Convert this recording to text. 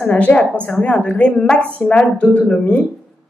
Âgée à conserver un degré maximal d'autonomie.